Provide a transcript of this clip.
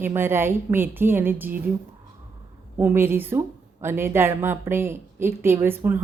એમાં રાઈ, મેથી અને જીરું ઉમેરીશું અને દાળમાં આપણે 1 ટેબલસ્પૂન.